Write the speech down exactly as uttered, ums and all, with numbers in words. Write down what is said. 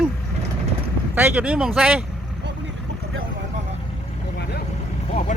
ใส่จุดนี้มองใส่